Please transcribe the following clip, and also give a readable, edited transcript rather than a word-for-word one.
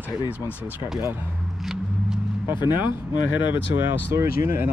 Take these ones to the scrapyard. But for now, I'm gonna head over to our storage unit and